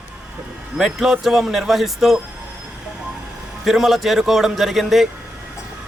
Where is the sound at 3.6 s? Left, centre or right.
Centre.